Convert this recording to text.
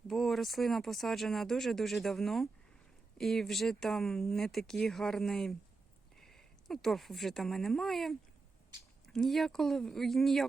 Бо рослина посаджена дуже-дуже давно і вже там не такий гарний, ну, торфу вже там і немає ніякого.